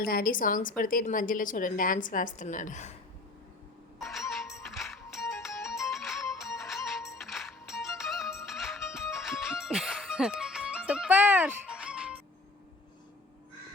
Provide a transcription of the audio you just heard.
Daddy songs పడితే ఇటు మధ్యలో చూడండి డ్యాన్స్ వేస్తున్నాడు. సూపర్.